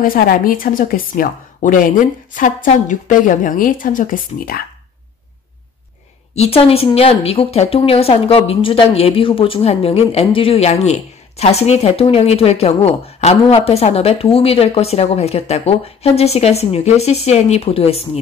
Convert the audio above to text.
사람이 참석했으며 올해에는 4,600여 명이 참석했습니다. 2020년 미국 대통령 선거 민주당 예비후보 중 한 명인 앤드류 양이 자신이 대통령이 될 경우 암호화폐 산업에 도움이 될 것이라고 밝혔다고 현지 시간 16일 CCN이 보도했습니다.